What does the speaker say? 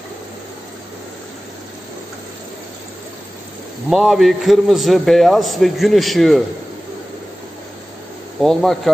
Mavi, kırmızı, beyaz ve gün ışığı olmak.